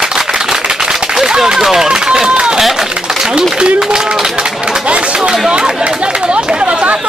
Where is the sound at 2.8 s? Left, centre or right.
Centre.